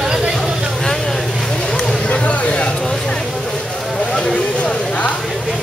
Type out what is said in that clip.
চলো চলো।